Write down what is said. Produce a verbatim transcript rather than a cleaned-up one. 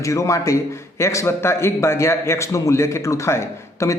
Zero માટે x વત્તા એક ભાગ્યા એક્સનું મૂલ્ય કેટલું થાય? તો.